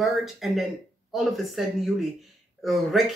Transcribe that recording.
En then all of a sudden jullie.